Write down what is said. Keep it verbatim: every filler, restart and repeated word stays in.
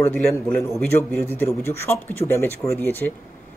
করে দিলেন, বললেন অভিযোগ, বিরোধীদের অভিযোগ সব কিছু ড্যামেজ করে দিয়েছে।